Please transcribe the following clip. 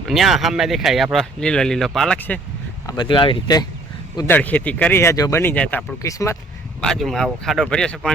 ત્યાં સામે દેખાય આપણો લીલો લીલો પાલક છે. આ બધું આવી રીતે ઉદળ ખેતી કરી છે. જો બની જાય તો આપણું કિસ્મત. બાજુમાં આવો ખાડો ભર્યો છે પાણી.